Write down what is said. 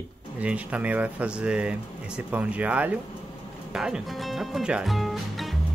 A gente também vai fazer esse pão de alho. Alho? Não é pão de alho.